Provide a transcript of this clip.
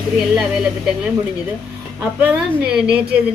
எல்லா வேலை திட்டங்களையும் முடிஞ்சுது. அப்போ தான் நேற்றைய தினம்.